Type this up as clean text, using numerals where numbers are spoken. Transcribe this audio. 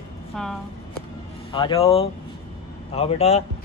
हाँ। आ जाओ, आओ बेटा।